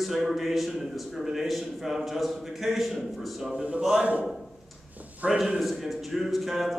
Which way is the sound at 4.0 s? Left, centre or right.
Right.